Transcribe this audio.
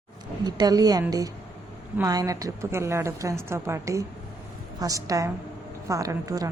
Italy అండి. మా ఆయన ట్రిప్కి వెళ్ళాడు ఫ్రెండ్స్తో పాటు. First time foreign tour.